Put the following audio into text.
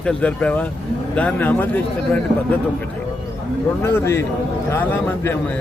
జరిపావా, దాన్ని అమలు చేసినటువంటి పద్ధతి ఒకటి. రెండవది, చాలామంది.